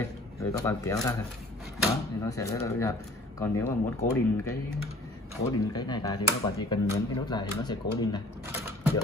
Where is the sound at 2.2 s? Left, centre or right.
Centre.